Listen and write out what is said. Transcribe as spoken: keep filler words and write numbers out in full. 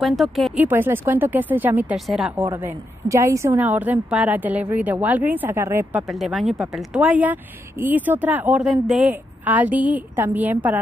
Cuento que, y pues les cuento que esta es ya mi tercera orden. Ya hice una orden para delivery de Walgreens, agarré papel de baño y papel toalla. Y hice otra orden de Aldi también para